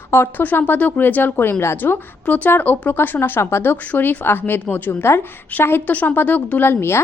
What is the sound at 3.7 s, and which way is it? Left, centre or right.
A woman's voice, left.